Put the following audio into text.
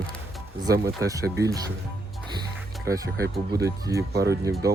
Замете ще більше. Краще хай побуде ті пару днів вдома.